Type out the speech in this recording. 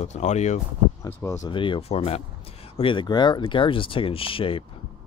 Both an audio as well as a video format. Okay, the garage is taking shape.